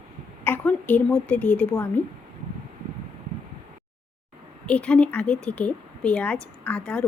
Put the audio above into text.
এখন এর মধ্যে দিয়ে দেবো আমি এখানে আগে থেকে পেঁয়াজ, আদা,